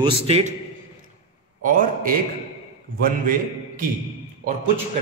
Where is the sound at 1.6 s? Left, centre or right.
Right.